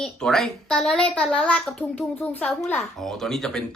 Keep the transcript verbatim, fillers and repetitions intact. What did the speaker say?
ตัวไร ตะละเล่ตะละลากับทุงทุงทุงซาฮูล่า อ๋อตัวนี้จะเป็น